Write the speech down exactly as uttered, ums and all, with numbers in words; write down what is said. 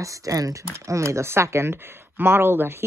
And only the second model that he